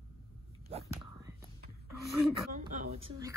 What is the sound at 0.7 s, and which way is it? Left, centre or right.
Whispering, centre.